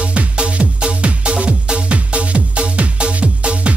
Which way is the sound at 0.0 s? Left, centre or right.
Right.